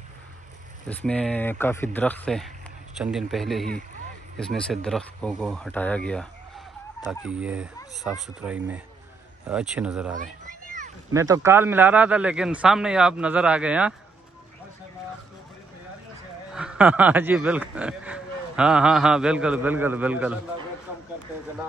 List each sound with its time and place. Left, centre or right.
0.8 s speech: centre
11.1 s speech: centre
16.5 s speech: centre